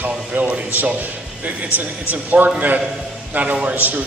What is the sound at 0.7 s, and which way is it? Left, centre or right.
A man's voice, right.